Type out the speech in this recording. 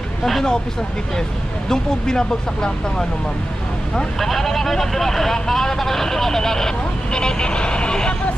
Nandun ang office ng DTF. Doon po binabagsak lahat ng ano, ma'am. Ha?